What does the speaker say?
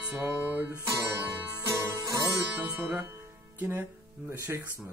Sol, sol, sol, sol dedikten sonra yine şey kısmı.